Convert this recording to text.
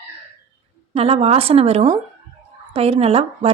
நல்லா வாசனை வரும். பயிறு நல்லா.